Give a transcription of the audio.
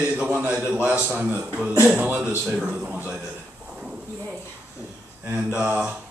The one I did last time that was Melinda's favorite of the ones I did. Yay. And